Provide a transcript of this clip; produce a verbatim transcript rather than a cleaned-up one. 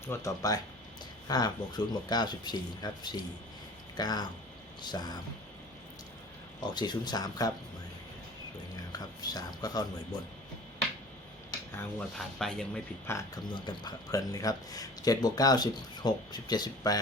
งวดต่อไป ห้าบวกศูนย์บวกเก้า สิบสี่ครับสี่ เก้า สาม ออก สี่ศูนย์สาม ครับ สวยงามครับ สาม ก็เข้าหน่วยบน ห้างวดผ่านไปยังไม่ผิดพลาดคำนวณกันเพลินเลยครับเจ็ดบวกเก้า สิบหก สิบเจ็ด สิบแปด